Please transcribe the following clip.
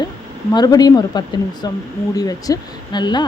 மறுபடியும் ஒரு 10 நிமிஷம் மூடி வச்சு நல்லா.